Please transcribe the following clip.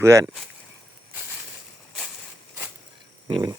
พื่อน นี่เป็น